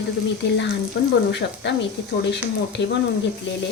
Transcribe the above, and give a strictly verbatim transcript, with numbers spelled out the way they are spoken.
तर तुम्ही इथे लहान पण बनवू शकता. मी इथे थोडेसे मोठे बनवून घेतलेले.